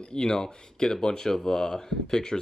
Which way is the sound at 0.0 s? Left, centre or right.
Centre.